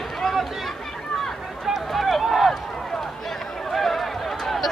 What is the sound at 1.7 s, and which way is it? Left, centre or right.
Run, centre.